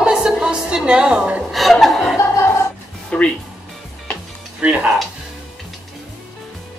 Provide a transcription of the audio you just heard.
Am I supposed to know? 3. 3.5.